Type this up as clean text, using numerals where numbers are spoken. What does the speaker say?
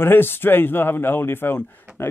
But it is strange not having to hold your phone. Now,